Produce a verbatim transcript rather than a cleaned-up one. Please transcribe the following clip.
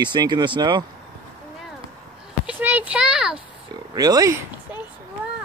You sink in the snow? No. It's my house. Really? It's my.